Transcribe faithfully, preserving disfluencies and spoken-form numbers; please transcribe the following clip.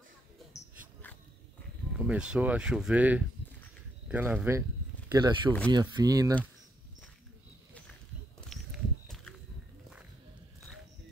Começou a chover, aquela, vem, aquela chuvinha fina.